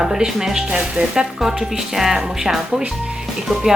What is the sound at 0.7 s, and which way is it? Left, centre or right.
Speech, right.